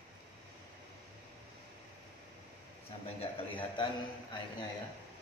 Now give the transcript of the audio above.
Sampai nggak kelihatan airnya ya.